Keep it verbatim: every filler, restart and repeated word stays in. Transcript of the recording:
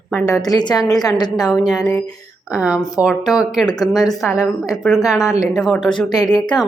മണ്ഡപത്തിൽ വെച്ചാൽ നിങ്ങൾ കണ്ടിട്ടുണ്ടാവും, ഞാൻ ഫോട്ടോ ഒക്കെ എടുക്കുന്ന ഒരു സ്ഥലം എപ്പോഴും കാണാറില്ലേ, എന്റെ ഫോട്ടോഷൂട്ട് ഏരിയയൊക്കെ.